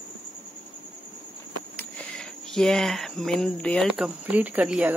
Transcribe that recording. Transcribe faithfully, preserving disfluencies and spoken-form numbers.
ये मैंने dare complete कर लिया।